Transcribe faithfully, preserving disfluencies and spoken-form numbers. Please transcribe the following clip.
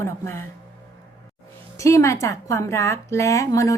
ออกมา ที่มาจากความรักและมโน